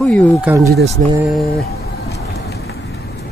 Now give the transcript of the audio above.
という感じですね。